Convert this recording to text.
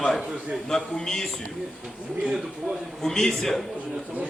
На комісію. Комісія.